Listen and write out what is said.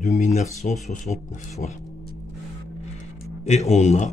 De 1969, voilà. Et on a